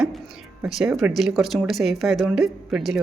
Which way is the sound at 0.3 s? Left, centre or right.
Centre.